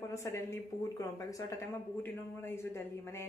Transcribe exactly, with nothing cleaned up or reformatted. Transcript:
Suddenly বহুত গৰম পাই গৈছোঁ আৰু তাতে মই বহুত দিনৰ মূৰত আহিছোঁ দেলহি, মানে।